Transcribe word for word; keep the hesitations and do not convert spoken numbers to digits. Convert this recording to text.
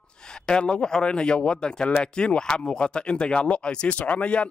ee lagu xoraynayo waddanka, laakiin waxaa muuqata in dagaallo ay sii soconayaan.